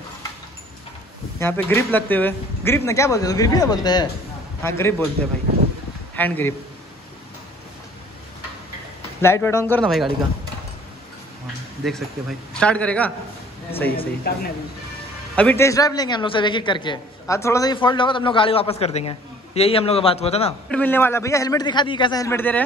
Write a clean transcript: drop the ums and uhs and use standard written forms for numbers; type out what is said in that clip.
यहाँ पे ग्रिप लगते हुए, ग्रिप ना क्या बोलते हैं, ग्रिप ही ना बोलते हैं, हाँ ग्रिप बोलते हैं भाई, hand grip. Light white on करना भाई गाड़ी का, हाँ, देख सकते हैं भाई। स्टार्ट करेगा, सही सही। अभी टेस्ट ड्राइव लेंगे हम लोग सब एक एक करके, आज थोड़ा सा ये फॉल्ट होगा तो हम लोग गाड़ी वापस कर देंगे, यही हम लोग का बात हुआ था ना। हेलमेट मिलने वाला भैया, हेलमेट दिखा दिए कैसा हेलमेट दे रहे हैं।